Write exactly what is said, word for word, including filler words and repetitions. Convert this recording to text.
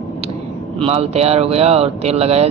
माल तैयार हो गया और तेल लगाया।